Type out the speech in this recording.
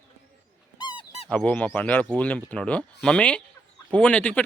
అబ్బో మా పండుగ పువ్వులు నింపుతున్నాడు. మమ్మీ పువ్వుని ఎత్తికి పెట్టు.